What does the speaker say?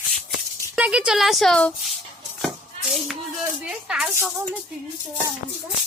নাকি চলে আসো। এইগুলো দিয়ে কার কপালে।